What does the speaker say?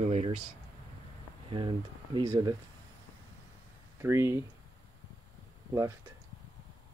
Emulators, and these are the three left.